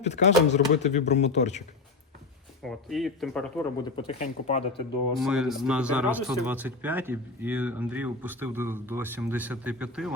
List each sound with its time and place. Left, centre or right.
0.0 s a man's voice: centre
2.6 s speech: centre
3.9 s speech: centre
5.1 s speech: centre